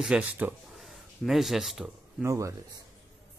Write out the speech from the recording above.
Gesto, no worries.